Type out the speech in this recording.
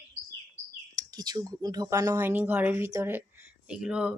কিছু ঢোকানো হয়নি ঘরের ভিতরে, এগুলো।